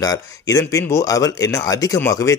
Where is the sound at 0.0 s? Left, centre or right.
Centre.